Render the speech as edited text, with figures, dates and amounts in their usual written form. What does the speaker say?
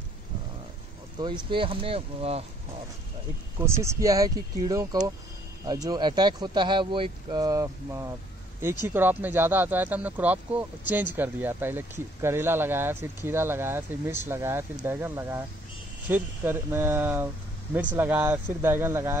तो इस पर हमने एक कोशिश किया है कि कीड़ों को जो अटैक होता है वो एक ही क्रॉप में ज़्यादा आता है, तो हमने क्रॉप को चेंज कर दिया। पहले करेला लगाया, फिर खीरा लगाया, फिर मिर्च लगाया, फिर बैगन लगाया, फिर मिर्च लगाया, फिर बैगन लगाया।